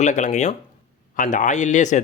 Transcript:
உருளைக்கிழங்கையும் அந்த ஆயிலே சேர்த்து.